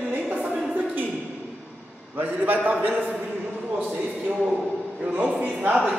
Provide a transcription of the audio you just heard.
Ele nem tá sabendo disso aqui. Mas ele vai estar vendo esse vídeo junto com vocês, que eu não fiz nada.